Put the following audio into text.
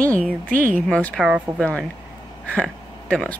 The most powerful villain. The most.